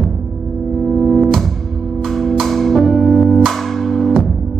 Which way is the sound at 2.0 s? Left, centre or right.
Centre.